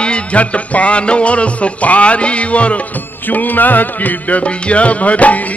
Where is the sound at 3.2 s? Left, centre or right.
Left.